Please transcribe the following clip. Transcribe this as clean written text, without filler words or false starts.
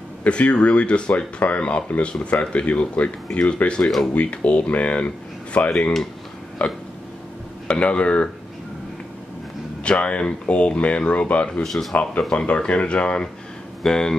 If you really dislike Prime Optimus for the fact that he looked like he was basically a weak old man fighting another giant old man robot who's just hopped up on Dark Energon, then